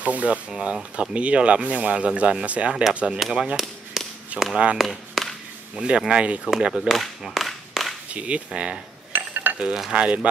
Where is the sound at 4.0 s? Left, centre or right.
Centre.